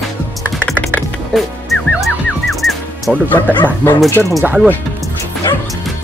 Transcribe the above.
Ê. Chó được bắt tại bản Mông nguyên chất hoang dã luôn.